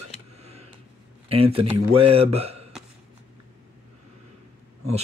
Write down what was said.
Anthony Webb. Also